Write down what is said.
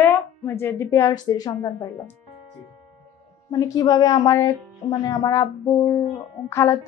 ওই যে ডিপিআরসির সন্ধান পাইলাম। মানে কিভাবে আমার আব্বুর খালাতো।